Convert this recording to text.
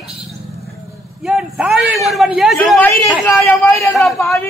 என் தாயை ஒருவன் ஏசு. என் வயிறு பாவி.